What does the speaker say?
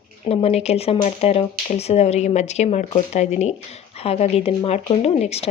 ನಮ್ಮನೆ ಕೆಲಸ ಮಾಡ್ತಾ ಇರೋ ಕೆಲಸದವರಿಗೆ ಮಜ್ಜಿಗೆ ಮಾಡಿಕೊಡ್ತಾ ಇದ್ದೀನಿ. ಹಾಗಾಗಿ ಇದನ್ನು ಮಾಡಿಕೊಂಡು ನೆಕ್ಸ್ಟ್.